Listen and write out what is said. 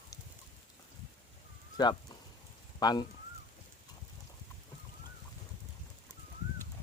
แซ่บ ปัน